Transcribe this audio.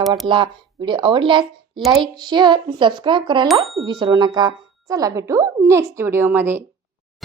वाटला. व्हिडिओ आवडल्यास like, share, subscribe करायला विसरू नका. चला, भेटू नेक्स्ट व्हिडिओमध्ये.